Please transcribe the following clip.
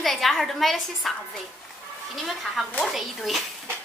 在家哈都买了些啥子？给你们看看我这一堆。